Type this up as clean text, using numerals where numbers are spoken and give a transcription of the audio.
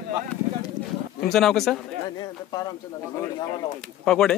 तुमचं नाव कसं? पगोडे.